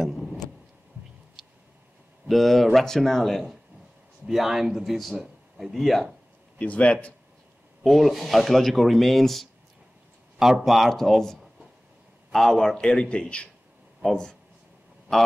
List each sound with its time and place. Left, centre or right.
0.0 s vehicle: centre
2.2 s speech: centre
6.6 s a man's voice: left
7.8 s a man's voice: centre